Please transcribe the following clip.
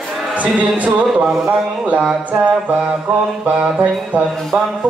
Xin Thiên Chúa toàn năng là Cha và Con và Thánh Thần ban phúc.